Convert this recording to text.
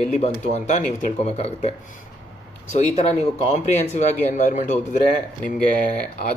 ಎಲ್ಲಿ ಬಂತು ಅಂತ ನೀವು ತಿಳ್ಕೊಬೇಕಾಗುತ್ತೆ. ಸೊ ಈ ಥರ ನೀವು ಕಾಂಪ್ರಿಹೆನ್ಸಿವ್ ಆಗಿ ಎನ್ವೈರ್ಮೆಂಟ್ ಓದಿದ್ರೆ ನಿಮಗೆ.